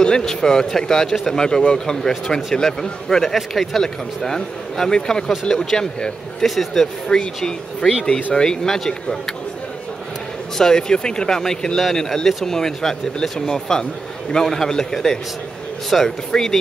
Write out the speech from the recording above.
Lynch for Tech Digest at Mobile World Congress 2011. We're at the SK Telecom stand and we've come across a little gem here. This is the 3D MagicBook. So if you're thinking about making learning a little more interactive, a little more fun, you might want to have a look at this. So the 3D